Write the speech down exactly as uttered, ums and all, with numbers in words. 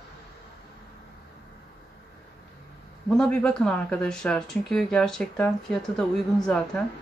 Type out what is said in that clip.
Buna bir bakın arkadaşlar. Çünkü gerçekten fiyatı da uygun zaten.